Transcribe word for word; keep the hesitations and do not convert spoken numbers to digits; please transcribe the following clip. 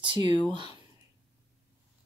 To.